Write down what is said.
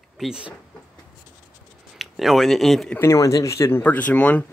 Peace. You know, and if anyone's interested in purchasing one,